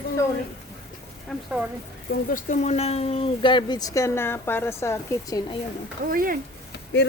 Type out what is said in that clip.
Sorry. I'm sorry. Kung gusto mo ng garbage can na para sa kitchen, ayun oh. Oh, yan. Pero